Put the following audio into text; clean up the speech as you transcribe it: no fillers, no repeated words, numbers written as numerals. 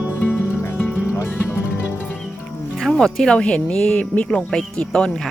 80-100 กิโล ทั้งหมดที่เราเห็นนี่มิกลงไปกี่ต้นคะ?